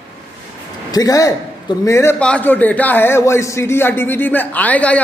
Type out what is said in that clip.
ठीक है। तो मेरे पास जो डेटा है वह इस सीडी या डीवीडी में आएगा या।